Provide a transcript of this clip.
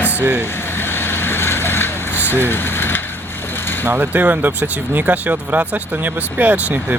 Cyk. Cyk. No ale tyłem do przeciwnika się odwracać to niebezpiecznie chyba.